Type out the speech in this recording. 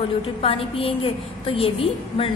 Polluted पानी पियेंगे तो ये भी मरने।